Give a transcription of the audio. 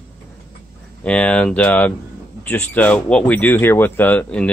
And just what we do here with in